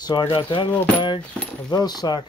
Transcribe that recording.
So I got that little bag of those suckers.